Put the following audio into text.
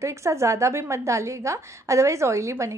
तो एक साथ ज़्यादा भी मत डालिएगा, अदरवाइज़ ऑयली बनेगा।